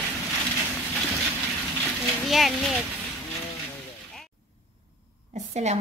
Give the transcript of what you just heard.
مزيان نيت. السلام.